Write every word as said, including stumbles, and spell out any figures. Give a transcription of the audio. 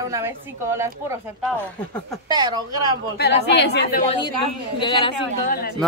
Una vez cinco dólares puro centavo. Pero gran bolsa. Pero sí, se siente bonito llegar a cinco dólares. No.